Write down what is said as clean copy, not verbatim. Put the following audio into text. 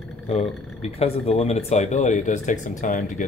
So because of the limited solubility, it does take some time to get